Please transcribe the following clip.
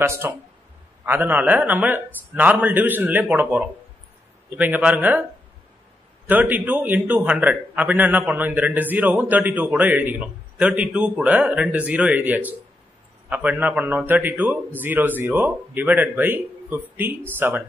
கஷ்டம். அதனால நம்ம நார்மல் டிவிஷன்லேயே போட போறோம். இப்போ இங்க பாருங்க, 32 இன்டூ 100 அப்படின்னா என்ன பண்ணணும்? இந்த ரெண்டு ஜீரோவும் 32 கூட எழுதிக்கணும். 32 கூட ரெண்டு ஜீரோ எழுதியாச்சு. அப்ப என்ன பண்ணணும்? 32 0 0 divided by 57.